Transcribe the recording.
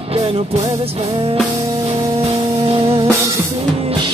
Que no puedes ver.